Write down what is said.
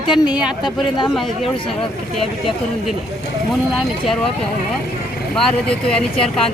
त्यांनी आतापर्यंत आम्हाला एवढं सगळं किट्या बिट्या करून दिल्या, म्हणून आम्ही चार वाफ्या 12 देतोय आणि चार कांदा.